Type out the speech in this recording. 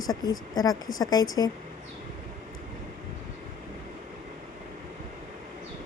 રાખી શકાય છે.